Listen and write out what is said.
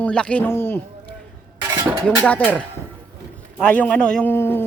Laki nung yung gutter. Ah, yung ano, yung